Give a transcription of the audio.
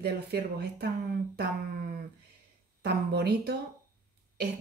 De los ciervos es tan, tan, tan bonito. Es